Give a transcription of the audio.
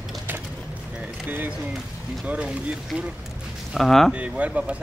Este es un toro, un Gir puro. Ajá. Que igual va a pasar.